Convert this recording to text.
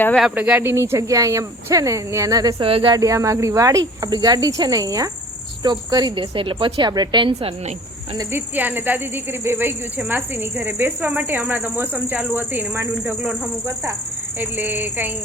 હવે આપણે ગાડીની જગ્યા અહીંયા છે ને, ત્યાં નરેશ હવે ગાડી આમ આગળ વાળી, આપણી ગાડી છે ને અહીંયા સ્ટોપ કરી દેશે, એટલે પછી આપણે ટેન્શન નહીં. અને દિત્યા અને દાદી દીકરી બે વહી ગયું છે માસીની ઘરે બેસવા માટે. હમણાં તો મોસમ ચાલુ હતી ને માંડવીનો ઢગલો ને હમું કરતા, એટલે કંઈ.